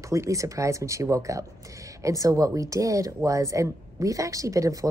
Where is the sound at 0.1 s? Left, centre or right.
Right.